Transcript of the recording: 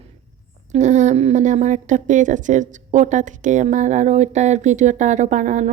মানে আমার একটা পেজ আছে, ওটা থেকে আমার আরও ওইটার ভিডিওটা আরও বানানো।